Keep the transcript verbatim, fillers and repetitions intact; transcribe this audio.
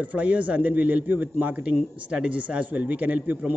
Flyers, and then we'll help you with marketing strategies as well. We can help you promote.